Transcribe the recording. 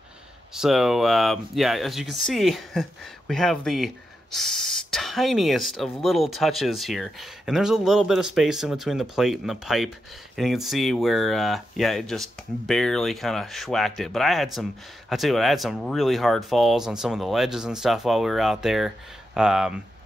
So yeah, as you can see, we have the tiniest of little touches here, and there's a little bit of space in between the plate and the pipe, and you can see where yeah, it just barely kind of schwacked it. But I had some, I'll tell you what, I had some really hard falls on some of the ledges and stuff while we were out there.